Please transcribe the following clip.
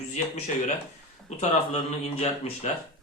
170'e göre bu taraflarını inceltmişler.